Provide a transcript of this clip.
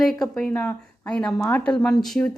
లేకపోయినా ఆయన మాటలు మన జీవితం.